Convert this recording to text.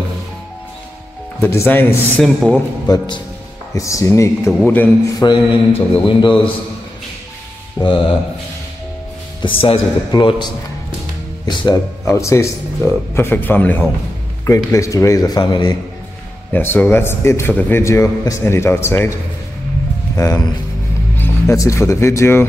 The design is simple, but it's unique. The wooden framing of the windows, the size of the plot. It's, I would say it's the perfect family home. Great place to raise a family. Yeah, so that's it for the video. Let's end it outside. That's it for the video.